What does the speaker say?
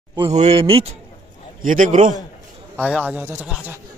ओए होए मीत, ये देख ब्रो, आया आजा आजा आजा आजा।